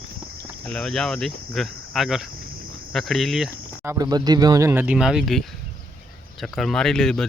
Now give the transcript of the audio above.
એટલે હવે જવા દઈ આગળ રખડી લઈએ. આપણે બધી ભેહું છે નદીમાં આવી ગઈ, ચક્કર મારી લીધી બધી.